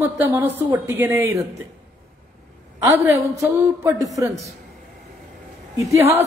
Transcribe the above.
ಮತ್ತೆ ಮನಸ್ಸು ಒಟ್ಟಿಗೆನೇ ಇರುತ್ತೆ. ಆದರೆ ಒಂದು ಸ್ವಲ್ಪ ಡಿಫ್ರೆನ್ಸ್. ಇತಿಹಾಸ.